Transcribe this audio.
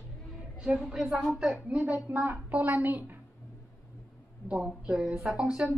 Je vous présente mes vêtements pour l'année. Donc, ça fonctionne.